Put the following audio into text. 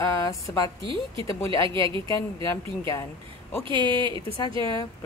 sebati, kita boleh agih-agihkan dalam pinggan. Okey, itu saja.